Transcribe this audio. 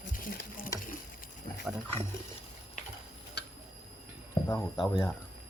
Pat kham. Tau hu tau ya.